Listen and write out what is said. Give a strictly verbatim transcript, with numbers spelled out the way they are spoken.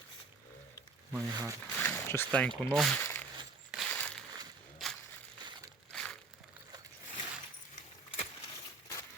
Має гарну чистеньку ногу.